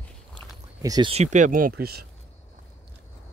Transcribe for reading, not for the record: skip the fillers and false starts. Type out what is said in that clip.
Et c'est super bon en plus.